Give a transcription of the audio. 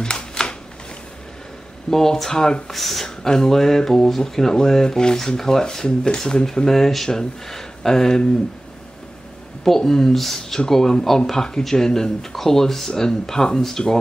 More tags and labels, looking at labels and collecting bits of information. Buttons to go on packaging and colours and patterns to go on.